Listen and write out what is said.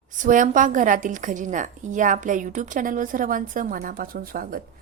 स्वयंपाकघरातील खजिना या आपल्या यूट्यूब चॅनलवर सर्वांचं मनापासून स्वागत.